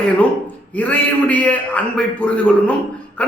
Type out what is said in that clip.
இறைவனுடைய அன்பை புரிந்து கொள்ளணும்.